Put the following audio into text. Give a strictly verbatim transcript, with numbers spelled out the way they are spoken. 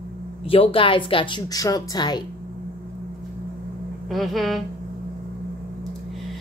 Your guys got you Trump tight. Mm-hmm.